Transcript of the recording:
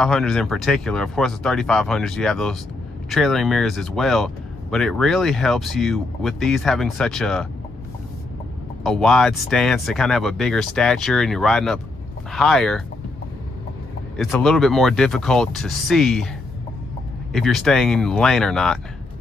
500s in particular. Of course, the 3500s, you have those trailering mirrors as well, but it really helps you with these having such a wide stance. They kind of have a bigger stature and you're riding up higher. It's a little bit more difficult to see if you're staying in lane or not.